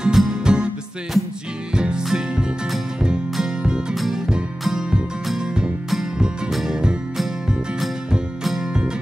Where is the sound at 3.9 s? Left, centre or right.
Centre.